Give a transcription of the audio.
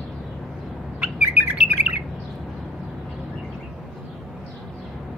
(no speech)